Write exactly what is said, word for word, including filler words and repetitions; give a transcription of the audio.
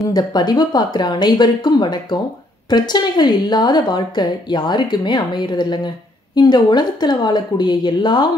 இந்த பதிவை பார்க்குற அனைவருக்கும் வணக்கம். பிரச்சனைகள் இல்லாத வாழ்க்கை யாருக்குமே அமையறதில்லைங்க. இந்த உலகத்தில் வாழக்கூடிய எல்லா